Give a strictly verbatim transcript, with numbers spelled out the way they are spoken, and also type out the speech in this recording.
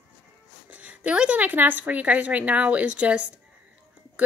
The only thing I can ask for you guys right now is just good.